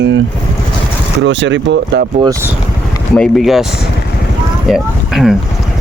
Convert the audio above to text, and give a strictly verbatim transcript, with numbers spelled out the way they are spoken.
Grocery po, tapos may bigas. Yan.